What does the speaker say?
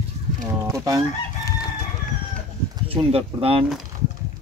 Kotang, Sundar Pradhan.